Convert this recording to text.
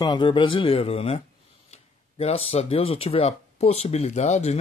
Colecionador brasileiro, né? Graças a Deus eu tive a possibilidade, né,